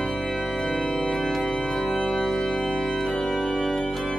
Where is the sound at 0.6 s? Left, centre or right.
Left.